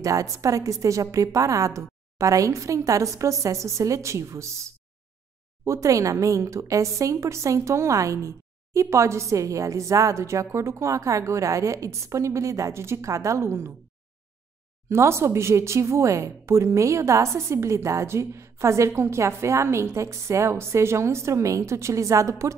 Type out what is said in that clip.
Para que esteja preparado para enfrentar os processos seletivos. O treinamento é 100% online e pode ser realizado de acordo com a carga horária e disponibilidade de cada aluno. Nosso objetivo é, por meio da acessibilidade, fazer com que a ferramenta Excel seja um instrumento utilizado por